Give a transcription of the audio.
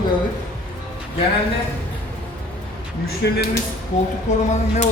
Genelde müşterilerimiz koltuk korumanın ne